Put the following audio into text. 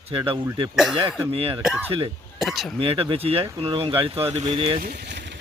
ছেলেটা উল্টে পড়ে যায়, একটা মেয়ে আর একটা ছেলে। আচ্ছা। মেয়েটা বেঁচে যায় কোনো রকম, গাড়ি তলাতে বেরিয়ে গেছে।